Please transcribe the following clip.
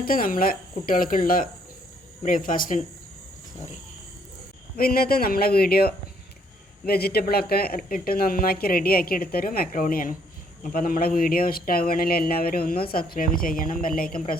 ഇന്നത്തെ നമ്മളെ കുട്ടികൾക്കുള്ള ബ്രേക്ക്ഫാസ്റ്റ്, സോറി, അപ്പോൾ ഇന്നത്തെ നമ്മളെ വീഡിയോ വെജിറ്റബിളൊക്കെ ഇട്ട് നന്നാക്കി റെഡിയാക്കി എടുത്തൊരു മക്രോണിയാണ്. അപ്പോൾ നമ്മളെ വീഡിയോ ഇഷ്ടമാവുകയാണെങ്കിൽ എല്ലാവരും ഒന്ന് സബ്സ്ക്രൈബ് ചെയ്യണം, bell icon press.